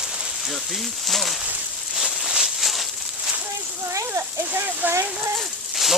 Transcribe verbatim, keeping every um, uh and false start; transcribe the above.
You gotta pee? Come on. Where's Lila? Is that Lila?